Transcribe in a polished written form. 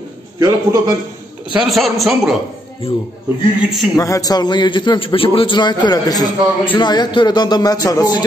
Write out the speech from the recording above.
Gəlib burada mən səni çağırmışam bura. Yox. Yürü git şimdi. Mən hər çağırılan yerə getmirəm ki, bəlkə burada cinayət törədirsiniz. Cinayət törədən adam məni çağırır. Siz.